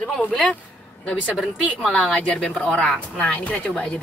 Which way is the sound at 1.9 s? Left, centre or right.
Centre.